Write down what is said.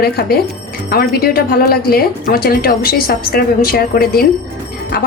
খাবে। আমার ভিডিওটা ভালো লাগলে আমার চ্যানেলটা অবশ্যই সাবস্ক্রাইব এবং শেয়ার করে দিন। আবার।